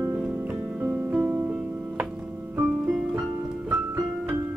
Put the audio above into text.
(no speech)